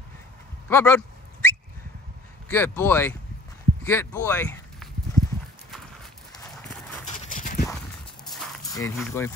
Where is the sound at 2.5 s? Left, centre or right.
Centre.